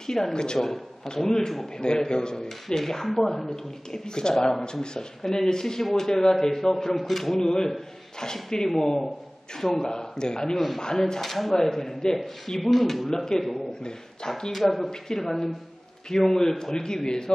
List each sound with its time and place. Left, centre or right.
0.0 s speech: centre
13.1 s speech: centre
14.8 s speech: centre